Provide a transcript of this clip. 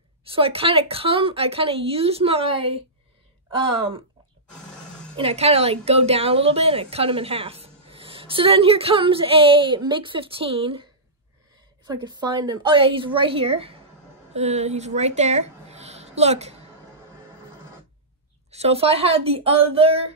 So I kind of use my, and I kind of like go down a little bit and I cut him in half. So then here comes a MiG-15. If I could find him. Oh yeah, he's right here. He's right there. Look. So if I had the other